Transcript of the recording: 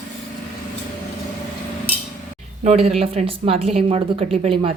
ನೋಡಿದ್ರಲ್ಲ ಫ್ರೆಂಡ್ಸ್, ಮಾದ್ಲಿ ಹೆಂಗೆ ಮಾಡೋದು, ಕಡ್ಲಿಬೇಳೆ ಮಾದ್ಲಿ.